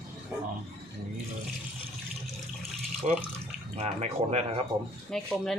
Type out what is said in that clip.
อ๋ออย่างนี้เลย ปึ๊บไม่คนแล้วนะครับผม ไม่คมแล้ว